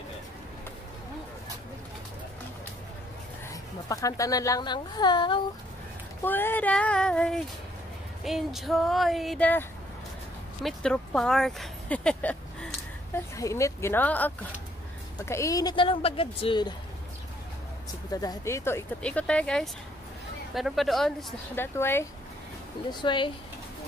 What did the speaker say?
Mapakanta na lang ng How Would I Enjoy the Metro Park. Ay, init, ginoo ko. Pagkainit na lang bagad, dude. So, punta dito, ikot-ikot tayo, guys. Meron pa doon, that way, this way.